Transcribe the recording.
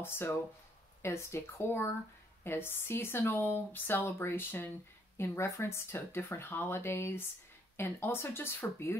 Also as decor, as seasonal celebration, in reference to different holidays, and also just for beauty.